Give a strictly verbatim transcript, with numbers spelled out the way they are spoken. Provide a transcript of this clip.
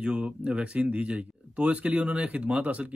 जो वैक्सीन दी जाएगी। तो इसके लिए उन्होंने खिदमात हासिल की।